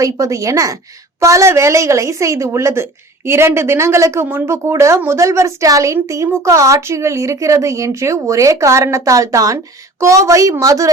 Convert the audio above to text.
வைப்பது என பல வேலைகளை செய்து உள்ளது. 2 தினங்களுக்கு முன்பு கூட முதல்வர் ஸ்டாலின் திமுக ஆட்சியில் இருக்கிறது என்று ஒரே காரணத்தால் தான் கோவை, மதுரை.